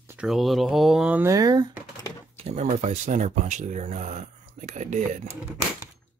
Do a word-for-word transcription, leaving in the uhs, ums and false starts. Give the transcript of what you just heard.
Let's drill a little hole on there. Can't remember if I center punched it or not. I think I did.